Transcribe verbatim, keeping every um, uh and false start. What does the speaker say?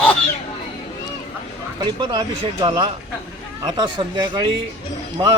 सकाळी पण अभिषेक झाला. आता संध्याकाळी मा.